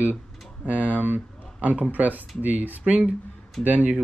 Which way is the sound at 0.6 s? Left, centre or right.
Right.